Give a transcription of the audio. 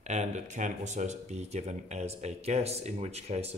And it can also be given as a gas, in which case